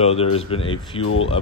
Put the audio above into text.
So there has been a fuel